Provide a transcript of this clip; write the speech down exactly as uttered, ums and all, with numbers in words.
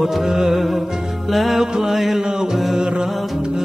เธอ แล้วใครเล่าเออรักเธอ